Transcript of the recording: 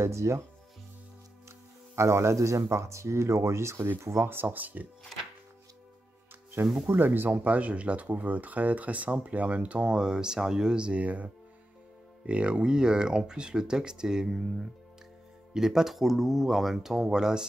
À dire. Alors la deuxième partie, le registre des pouvoirs sorciers. J'aime beaucoup la mise en page, je la trouve très très simple et en même temps sérieuse. Et oui, en plus le texte est, il est pas trop lourd et en même temps, voilà,